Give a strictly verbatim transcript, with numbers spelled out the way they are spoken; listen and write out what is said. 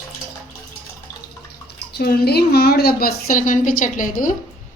చూడండి, మామిడి దెబ్బ అస్సలు కనిపించట్లేదు.